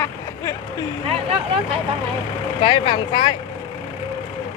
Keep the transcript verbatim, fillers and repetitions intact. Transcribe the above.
แล้วแล้วแล้วไถฝั่งไหน ไถฝั่งซ้าย